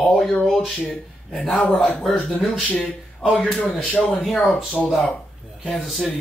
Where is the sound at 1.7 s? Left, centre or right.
Left.